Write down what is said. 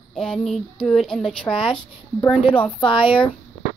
And he threw it in the trash, burned it on fire.